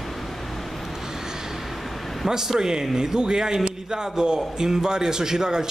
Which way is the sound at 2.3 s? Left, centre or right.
Centre.